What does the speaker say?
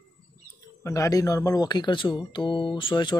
પણ ગાડી normal walkie કરશું તો 100 100.